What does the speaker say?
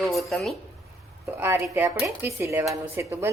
જુઓ તમે, તો આ રીતે આપણે પીસી લેવાનું છે. તો.